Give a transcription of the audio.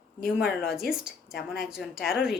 Numerologist, যেমন একজন taro.